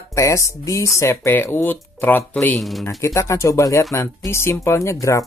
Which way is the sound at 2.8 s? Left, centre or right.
Left.